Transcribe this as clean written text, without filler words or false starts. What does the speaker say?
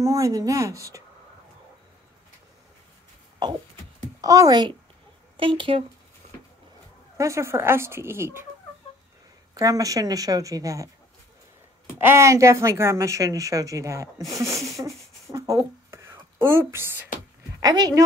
More in the nest. Oh, all right. Thank you. Those are for us to eat. Grandma shouldn't have showed you that. And definitely Grandma shouldn't have showed you that. Oh, oops. I mean, no.